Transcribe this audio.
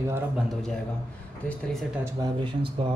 और अब बंद हो जाएगा। तो इस तरीके से टच वाइब्रेशंस को।